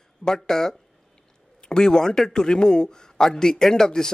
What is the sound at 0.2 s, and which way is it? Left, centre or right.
A man's voice, centre.